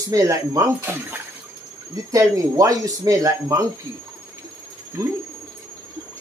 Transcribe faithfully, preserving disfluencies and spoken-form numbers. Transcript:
Smell like monkey? You tell me why you smell like monkey? Hmm?